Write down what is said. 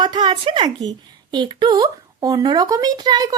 কথা আছে নাকি? একটু অন্যরকমই ট্রাই।